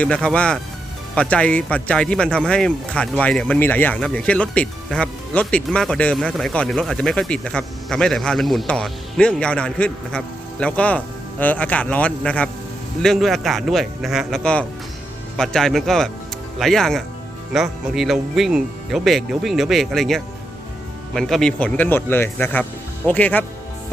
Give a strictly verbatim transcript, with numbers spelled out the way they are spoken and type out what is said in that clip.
มนะครับว่า ปัจจัยปัจจัยที่มันทำให้ขาดไวเนี่ยมันมีหลายอย่างนะครับอย่างเช่นรถติดนะครับรถติดมากกว่าเดิมนะสมัยก่อนเนี่ยรถอาจจะไม่ค่อยติดนะครับทำให้สายพานมันหมุนต่อเนื่องยาวนานขึ้นนะครับ แล้วก็เอ่ออากาศร้อนนะครับ เรื่องด้วยอากาศด้วยนะฮะแล้วก็ ปัจจัยมันก็แบบหลายอย่างอ่ะเนาะบางทีเราวิ่งเดี๋ยวเบรกเดี๋ยววิ่งเดี๋ยวเบรกอะไรเงี้ย มันก็มีผลกันหมดเลยนะครับ โอเคครับ